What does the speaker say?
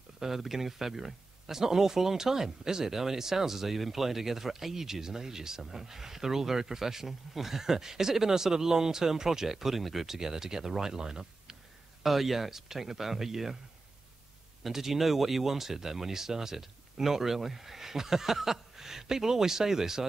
The beginning of February. That's not an awful long time, is it? I mean, it sounds as though you've been playing together for ages and ages somehow. They're all very professional. Has it been a sort of long-term project, putting the group together to get the right lineup? Yeah, it's taken about a year. And did you know what you wanted then when you started? Not really. People always say this.